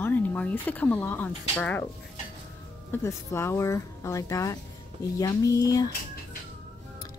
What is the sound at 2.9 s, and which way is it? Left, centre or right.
Speech, centre.